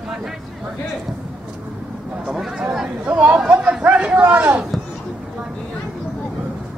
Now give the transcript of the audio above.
Come on, put the pressure on him.